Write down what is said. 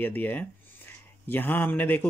दिया है। यहाँ हमने देखो।